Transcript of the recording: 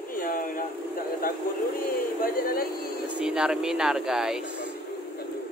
Ni yang nak minta tanggung dulu ni, bajet dah lagi. Bersinar minar guys.